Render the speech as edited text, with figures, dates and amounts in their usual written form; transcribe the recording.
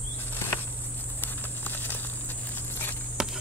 (no speech)